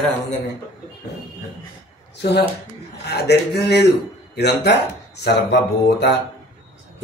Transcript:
ఉందని. సో ఆ దరిద్రం లేదు. ఇదంతా సర్వభూత.